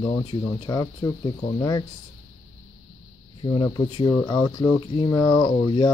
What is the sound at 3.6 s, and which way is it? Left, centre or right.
Speech, centre.